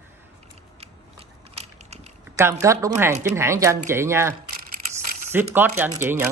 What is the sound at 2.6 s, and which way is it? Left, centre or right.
Speech, centre.